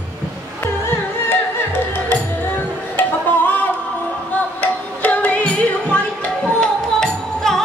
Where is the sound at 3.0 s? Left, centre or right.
Left.